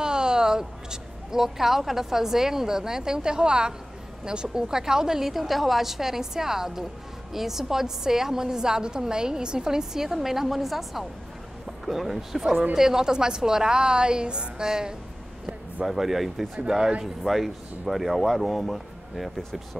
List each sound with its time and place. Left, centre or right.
0.0 s a woman's voice: centre
17.2 s speech: centre